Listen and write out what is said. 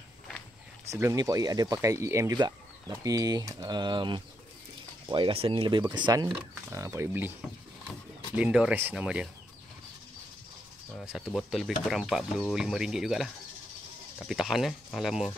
Sebelum ni Pak Ik ada pakai EM juga, tapi Pak Ik rasa ni lebih berkesan. Pak Ik beli Lindores nama dia. Satu botol lebih kurang RM45 jugalah. Tapi tahan tahan lama.